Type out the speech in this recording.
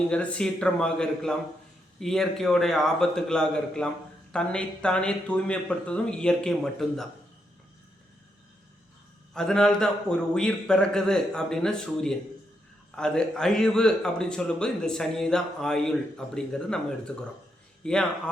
அப்படிங்கிற சீற்றமாக இருக்கலாம், இயற்கையோடைய ஆபத்துகளாக இருக்கலாம். தன்னைத்தானே தூய்மைப்படுத்துவதும் இயற்கை மட்டும்தான். அதனால்தான் ஒரு உயிர் பிறக்குது அப்படின்னா சூரியன், அது அழிவு அப்படின்னு சொல்லும்போது இந்த சனியை தான் ஆயுள் அப்படிங்கிறது நம்ம எடுத்துக்கிறோம். ஏன்?